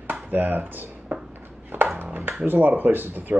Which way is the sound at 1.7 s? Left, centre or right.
Right.